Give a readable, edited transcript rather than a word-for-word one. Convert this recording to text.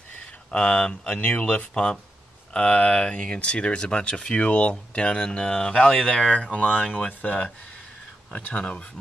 A new lift pump. You can see there's a bunch of fuel down in the valley there, along with a ton of